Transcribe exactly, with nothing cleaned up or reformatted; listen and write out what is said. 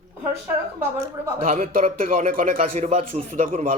ভরসা রাখো বাবার উপরে, বাবা। ধামের তরফ থেকে অনেক অনেক আশীর্বাদ। সুস্থ থাকুন, ভালো।